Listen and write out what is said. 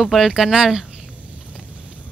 Para el canal.